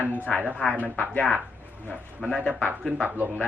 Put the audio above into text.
สายสะพายมันปรับยาก มันน่าจะปรับขึ้นปรับลงได้